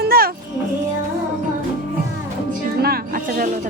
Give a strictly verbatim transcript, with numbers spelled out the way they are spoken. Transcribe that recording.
না, আচ্ছা চলো।